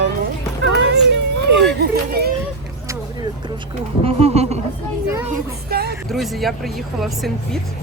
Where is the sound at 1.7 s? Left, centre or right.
Right.